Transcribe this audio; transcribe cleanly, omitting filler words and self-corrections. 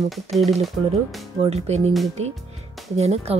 നമുക്ക് 3D ലുക്കുള്ളൊരു ബോട്ടിൽ painting കിട്ടി. ഇത് ഞാൻ.